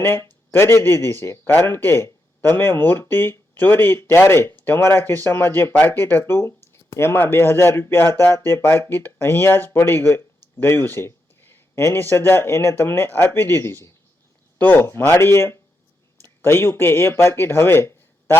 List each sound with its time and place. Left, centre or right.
0.0 s a man's voice: left